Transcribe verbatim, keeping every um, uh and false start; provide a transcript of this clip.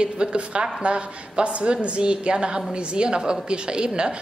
Wird gefragt nach, was würden Sie gerne harmonisieren auf europäischer Ebene.